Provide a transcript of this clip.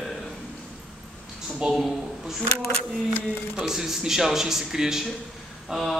свободно пашува и той се снишаваше и се криеше.